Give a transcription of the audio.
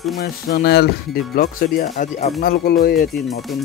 To my channel The Vlog Sadiya. আজি আপোনালোকলৈ এটি নতুন।